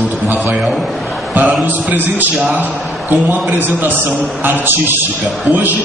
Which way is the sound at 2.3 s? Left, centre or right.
Centre.